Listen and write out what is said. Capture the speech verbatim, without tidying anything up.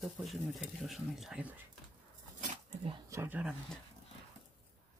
덮어주면 되게 좋습니다. 애들이 되게 잘 자랍니다.